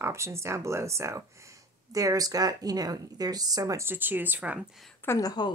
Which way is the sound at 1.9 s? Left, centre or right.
Right.